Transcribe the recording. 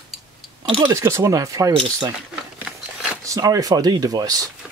I got this because I want to play with this thing. It's an RFID device.